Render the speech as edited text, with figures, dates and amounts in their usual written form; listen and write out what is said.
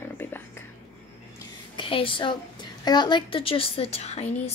I'll be back. Okay, so I got like just the tiniest.